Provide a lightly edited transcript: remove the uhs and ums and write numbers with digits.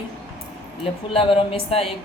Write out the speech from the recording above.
એટલે ફુલાવર હંમેશા એક.